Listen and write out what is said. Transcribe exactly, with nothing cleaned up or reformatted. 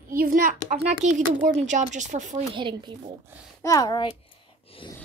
You've not, I've not gave you the warden job just for free hitting people. All right.